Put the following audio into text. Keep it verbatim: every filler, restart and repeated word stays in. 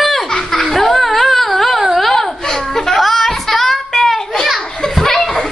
Oh, stop it!